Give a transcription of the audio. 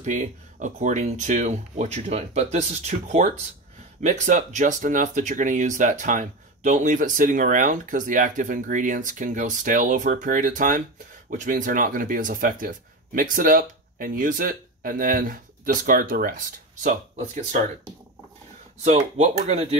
According to what you're doing. But this is 2 quarts. Mix up just enough that you're going to use that time. Don't leave it sitting around because the active ingredients can go stale over a period of time, which means they're not going to be as effective. Mix it up and use it, and then discard the rest. So let's get started. So what we're going to do